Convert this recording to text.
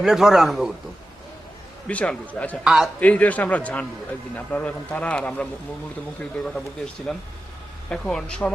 Tablet পড়া আরম্ভ করতো। বিশাল বিষয়। আচ্ছা, এই ইতিহাসটা আমরা জানবো একদিন। আপনারাও এখন তারা আর আমরা মূলত মুক্তিযুদ্ধের কথা বলতে এসেছিলাম। এখন।